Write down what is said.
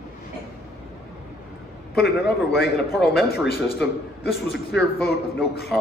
Put it another way, in a parliamentary system, this was a clear vote of no